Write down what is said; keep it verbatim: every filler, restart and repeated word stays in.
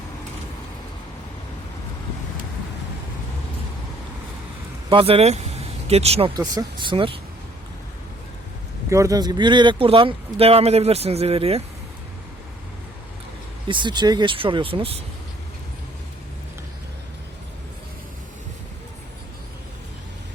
Basel'e geçiş noktası, sınır. Gördüğünüz gibi yürüyerek buradan devam edebilirsiniz ileriye. İsviçre'ye geçmiş oluyorsunuz.